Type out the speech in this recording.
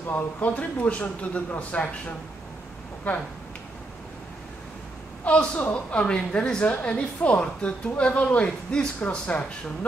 Contribution to the cross-section. Okay. Also, I mean, there is an effort to evaluate this cross-section.